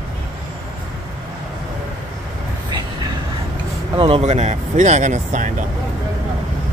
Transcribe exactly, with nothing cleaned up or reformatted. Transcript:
I don't know if we're gonna, we're not gonna sign up.